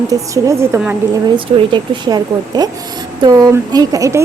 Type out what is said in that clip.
এসেছিলো যে তোমার ডেলিভারি স্টোরিটা একটু শেয়ার করতে। তো এটাই।